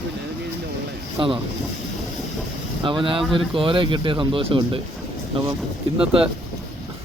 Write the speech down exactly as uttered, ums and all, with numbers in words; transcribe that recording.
ആണോ? അപ്പോൾ ഞങ്ങൾക്കൊരു കോര കിട്ടിയ സന്തോഷമുണ്ട്. അപ്പം ഇന്നത്തെ.